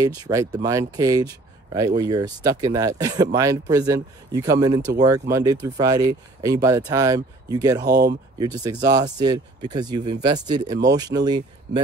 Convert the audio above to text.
Right? The mind cage, right? Where you're stuck in that mind prison. You come in into work Monday through Friday, and by the time you get home, you're just exhausted because you've invested emotionally,